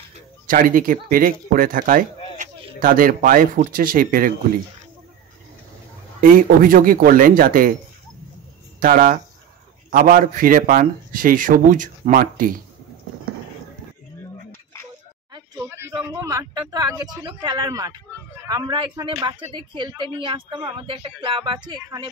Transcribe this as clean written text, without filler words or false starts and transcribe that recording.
চারিদিকে পেরেক পড়ে থাকায় তাদের পায়ে ফুটছে সেই পেরেকগুলি। এই অভিযোগই করলেন যাতে তারা আবার ফিরে পান সেই সবুজ মাঠটি। চতুরঙ্গ মাঠটা তো আগে ছিল খেলার মাঠ। আমরা এখানে বাচ্চাদের খেলতে নিয়ে আসতাম। আমাদের একটা ক্লাব আছে এখানে।